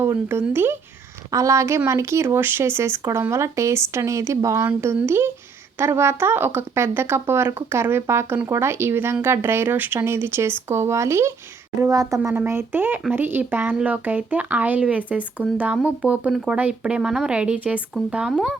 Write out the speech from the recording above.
ఉంటుంది. అలాగే మనకి రోస్ట్ చేసేసుకోవడం వల్ల టేస్ట్ అనేది బాగుంటుంది. తర్వాత ఒక పెద్ద కప్పు వరకు కరివేపాకును కూడా ఈ విధంగా డ్రై రోస్ట్ అనేది చేసుకోవాలి. తరువాత మనమైతే మరి ఈ ప్యాన్లోకి అయితే ఆయిల్ వేసేసుకుందాము. పోపును కూడా ఇప్పుడే మనం రెడీ చేసుకుంటాము.